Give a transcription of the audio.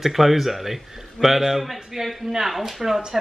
To close early. But we're still meant to be open now for another 10